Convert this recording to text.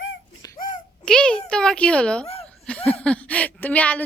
কি তোমার কি হলো? তুমি আলু।